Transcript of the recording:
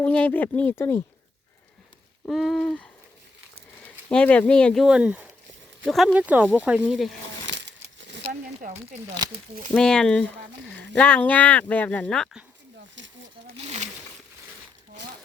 ใหญ่แบบนี้ตัวนี้ ใหญ่แบบนี้อะยวนอยู่คำเงินสอบบ่ค่อยมีเด้ ความเย็นสองมันเป็นดอกปูปู แมน แต่ว่ามันเห็น ล่างยากแบบนั้นเนาะ เป็นดอกปูปูแต่ว่ามันเห็นเพราะ